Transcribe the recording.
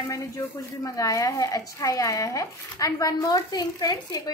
मैंने जो कुछ भी मंगाया है अच्छा ही आया है। And one more thing friends, ये कोई